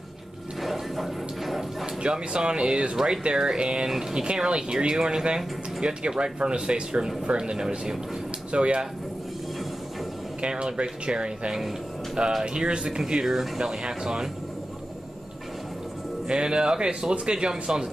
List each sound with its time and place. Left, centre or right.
0.6 s a sound: centre
2.0 s speech: right
10.4 s speech: right
13.0 s speech: centre
16.3 s speech: right